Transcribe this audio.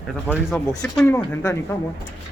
그래서 거기서 뭐 10분이면 된다니까 뭐.